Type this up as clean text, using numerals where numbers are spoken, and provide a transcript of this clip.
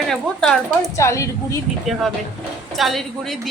নেব, তারপর চালের গুঁড়ি দিতে হবে। চালের গুঁড়ি।